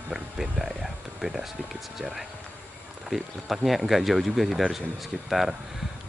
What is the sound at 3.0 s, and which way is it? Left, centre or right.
Speech, centre.